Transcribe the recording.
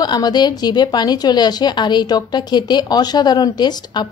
আমাদের জিভে পানি চলে আসে। আর এই টকটা খেতে অসাধারণ টেস্ট।